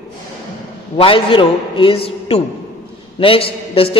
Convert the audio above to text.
Y0 is 2. Next, the